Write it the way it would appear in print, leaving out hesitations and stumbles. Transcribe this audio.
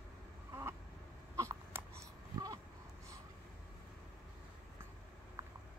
(no speech)